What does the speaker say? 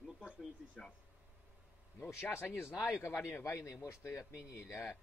Ну, точно не сейчас. Ну, сейчас я не знаю, как во время войны, может, и отменили, а.